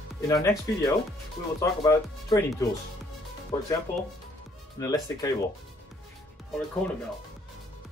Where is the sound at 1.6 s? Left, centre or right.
Centre.